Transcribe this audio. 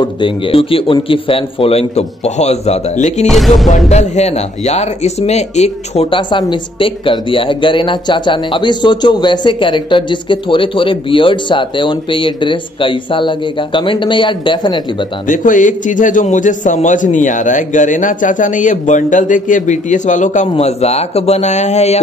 देंगे क्योंकि उनकी फैन फॉलोइंग तो बहुत ज्यादा है। लेकिन ये जो बंडल है ना यार, इसमें एक छोटा सा मिस्टेक कर दिया है गरेना चाचा ने। अभी सोचो वैसे कैरेक्टर जिसके थोड़े थोड़े बियर्ड्स आते हैं उन पे ये ड्रेस कैसा लगेगा, कमेंट में यार डेफिनेटली बताना। देखो एक चीज है जो मुझे समझ नहीं आ रहा है, गरेना चाचा ने ये बंडल देके बीटीएस वालों का मजाक बनाया है या।